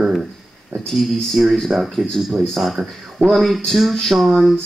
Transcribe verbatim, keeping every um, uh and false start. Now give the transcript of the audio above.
A T V series about kids who play soccer. Well, I mean, to Sean's.